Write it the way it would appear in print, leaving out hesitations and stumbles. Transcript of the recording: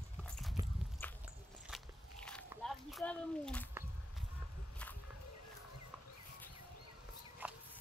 লাভ দিতে হবে মন।